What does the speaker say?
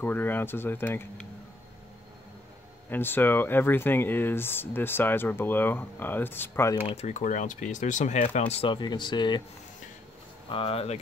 3/4 ounces, I think. And so everything is this size or below. This is probably the only 3/4 ounce piece. There's some half ounce stuff you can see. Like